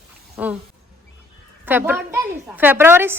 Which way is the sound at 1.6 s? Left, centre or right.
Centre.